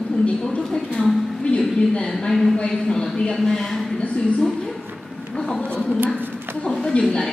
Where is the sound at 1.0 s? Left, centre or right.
Left.